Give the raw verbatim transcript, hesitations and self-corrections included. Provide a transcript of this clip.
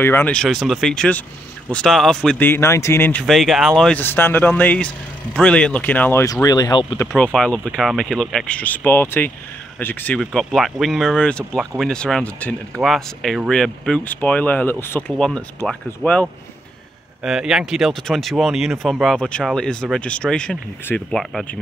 You around it, show you some of the features. We'll start off with the nineteen inch Vega alloys, a standard on these. Brilliant looking alloys, really help with the profile of the car, make it look extra sporty. As you can see, we've got black wing mirrors, black window surrounds and tinted glass, a rear boot spoiler, a little subtle one that's black as well. Uh, Yankee Delta twenty-one, Uniform Bravo Charlie is the registration. You can see the black badging.